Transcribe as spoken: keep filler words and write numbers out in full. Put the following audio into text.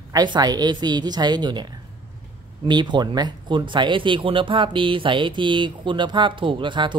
ไอ้สาย เอ ซี ที่ใช้กันอยู่เนี่ย มีผลไหมคุณสาย เอ ซี คุณภาพดีสาย เอ ซี คุณภาพถูกราคาถูก